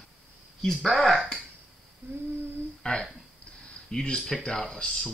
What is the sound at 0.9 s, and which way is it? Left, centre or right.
Speech, centre.